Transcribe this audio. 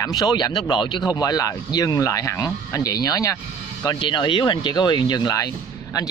Số, giảm tốc độ chứ không phải là dừng lại hẳn, anh chị nhớ nha. Còn chị nào yếu thì anh chị có quyền dừng lại. Anh.